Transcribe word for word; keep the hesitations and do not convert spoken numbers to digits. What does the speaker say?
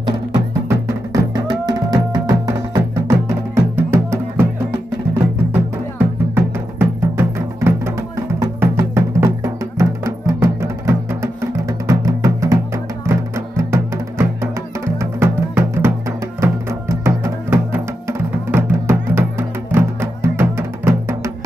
(no speech)